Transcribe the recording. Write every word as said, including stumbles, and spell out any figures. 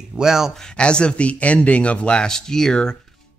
Well, as of the ending of last year,